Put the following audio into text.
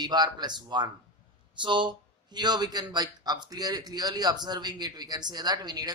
B bar plus 1. So here we can, by clearly observing it, we can say that we need a